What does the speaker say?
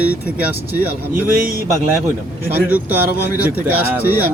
থেকে আসছি, আলহামদুলিল্লাহ। ইউএই বাংলায় কই না? সংযুক্ত আরব আমিরাত থেকে আসছি।